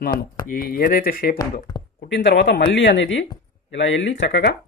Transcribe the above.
ఈ ఏదైతే షేప్ ఉందో కుట్టిన తర్వాత మళ్ళీ అనేది ఇలా వెళ్ళి చక్కగా.